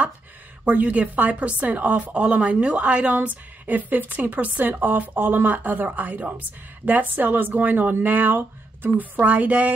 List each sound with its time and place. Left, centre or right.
0.7 s a woman's voice: right